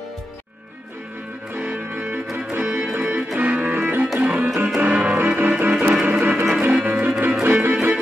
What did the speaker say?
(no speech)